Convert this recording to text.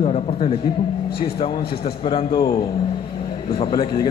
Hará parte del equipo. Sí, se está esperando los papeles que lleguen.